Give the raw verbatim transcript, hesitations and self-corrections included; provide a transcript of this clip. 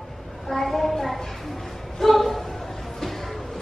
맞을.